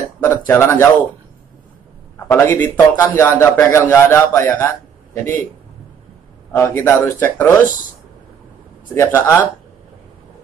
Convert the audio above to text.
perjalanan jauh. Apalagi di tol kan nggak ada bengkel, nggak ada apa ya kan. Jadi kita harus cek terus setiap saat.